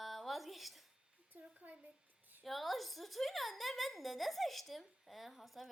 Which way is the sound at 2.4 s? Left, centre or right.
Centre.